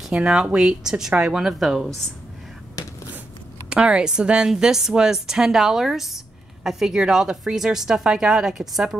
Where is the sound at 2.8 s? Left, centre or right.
Left.